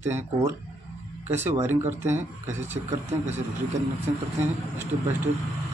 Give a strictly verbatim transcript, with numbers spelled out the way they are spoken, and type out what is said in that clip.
हैं कोर, कैसे वायरिंग करते हैं, कैसे चेक करते हैं, कैसे रोटरी कनेक्शन करते हैं, step by step.